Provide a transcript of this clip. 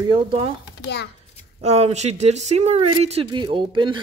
Doll? Yeah. She did seem already to be open.